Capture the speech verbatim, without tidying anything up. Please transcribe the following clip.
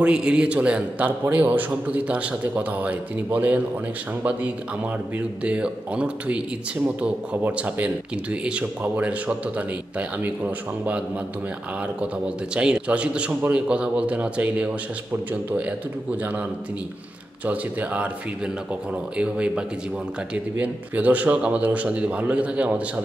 এড়িয়ে চলেন। তারপরেও সম্প্রতি তার সাথে কথা হয়। তিনি বলেন, অনেক সাংবাদিক আমার বিরুদ্ধে অনর্থই ইচ্ছে মতো খবর ছাপেন, কিন্তু এসব খবরের সত্যতা নেই। তাই আমি কোনো সংবাদ মাধ্যমে আর কথা বলতে চাই না। চলচ্চিত্র সম্পর্কে কথা বলতে না চাইলেও শেষ পর্যন্ত এতটুকু জানান তিনি, চলচ্চিত্রে আর ফিরবেন না কখনো, এভাবেই বাকি জীবন কাটিয়ে দিবেন। প্রিয় দর্শক, আমাদের অনুষ্ঠান যদি ভালো লেগে থাকে আমাদের সাথে।